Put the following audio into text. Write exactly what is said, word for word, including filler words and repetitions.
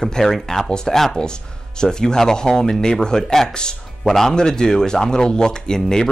Comparing apples to apples. So if you have a home in neighborhood X, what I'm gonna do is I'm gonna look in neighborhood